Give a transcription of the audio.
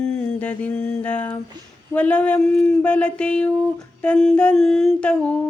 ಅಂದದಿಂದ. ಒಲವೆಂಬ ಲತೆಯು ತಂದಂತ.